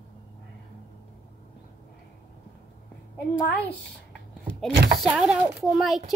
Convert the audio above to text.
And shout out for my